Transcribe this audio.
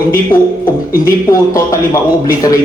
Hindi po totally ma-obliterate.